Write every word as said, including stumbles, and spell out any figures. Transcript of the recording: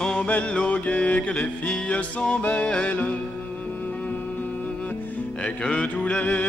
Sont belles au guet, que les filles sont belles, et que tous les